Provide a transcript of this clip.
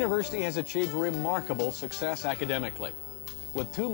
University has achieved remarkable success academically, with two